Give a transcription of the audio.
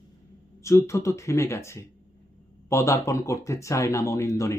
যুদ্ধ তো থেমে গেছে, পদার্পণ করতে চায় না মনিন্দ।